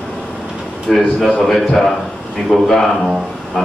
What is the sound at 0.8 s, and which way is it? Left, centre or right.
A man's voice, centre.